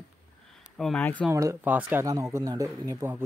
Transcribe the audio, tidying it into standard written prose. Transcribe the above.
അപ്പോൾ മാക്സിമം നമ്മൾ ഫാസ്റ്റാക്കാൻ നോക്കുന്നുണ്ട്. ഇനിയിപ്പോൾ.